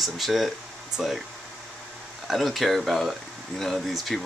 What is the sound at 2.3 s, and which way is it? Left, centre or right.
Speech, centre.